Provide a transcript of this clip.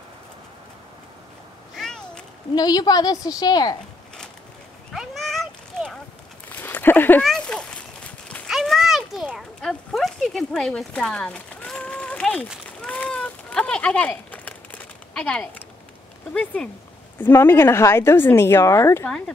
No, you brought this to share. I want you. I want you. Of course you can play with some. Hey. Okay, I got it. I got it. But listen. Is Mommy going to hide those in the yard? Fun to